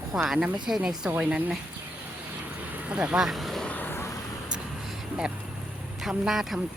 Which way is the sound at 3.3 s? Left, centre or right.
Centre.